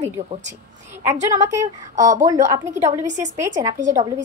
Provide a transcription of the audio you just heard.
Video করছি। একজন আমাকে বলল, আপনি কি WBCS পেয়েছেন? আপনি যে WBCS